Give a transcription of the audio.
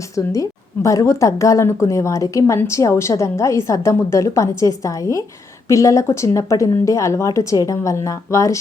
వస్తుంది. బరువు తగ్గాలనుకునే వారికి మంచి ఔషధంగా ఈ సద్ద ముద్దలు పనిచేస్తాయి. పిల్లలకు చిన్నప్పటి నుండే అలవాటు చేయడం వలన వారి